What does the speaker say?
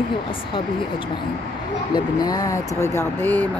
وأصحابه أجمعين. البنات regardez.